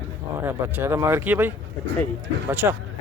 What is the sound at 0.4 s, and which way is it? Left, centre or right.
Speech, centre.